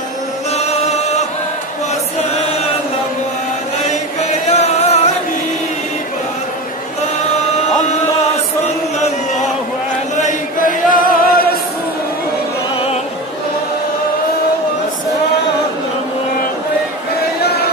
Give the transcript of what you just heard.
وسلم عليك يا حبيب الله. الله صلى الله عليك يا رسول الله. وسلم عليك يا۔